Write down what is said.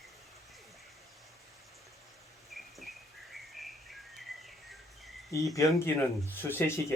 이 변기는 수세식이.